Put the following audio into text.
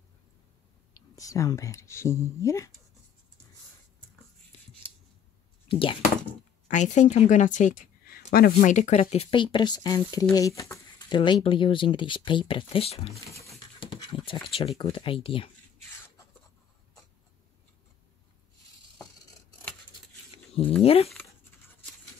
Somewhere here. Yeah, I think I'm gonna take one of my decorative papers and create the label using this paper, this one. It's actually a good idea. Here.